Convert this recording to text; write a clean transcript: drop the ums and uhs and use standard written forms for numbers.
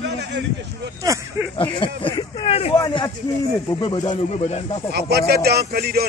Kowa ne a cikin yinin. Gbogbo ìbọ̀dá ni, gbogbo ìbọ̀dá ni ká kọ̀kọ́. A kwantar da hankali da.